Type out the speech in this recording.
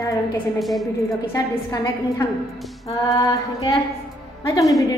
Kese mese video rok kisa disconnect wng thang. Hingke naitongni video.